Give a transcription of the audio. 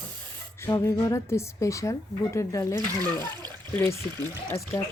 শবে বরাত স্পেশাল বুটের ডালের হালুয়া রেসিপি আজকে।